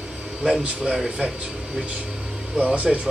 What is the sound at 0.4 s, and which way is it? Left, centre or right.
Speech, centre.